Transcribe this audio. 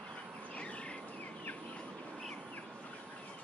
(no speech)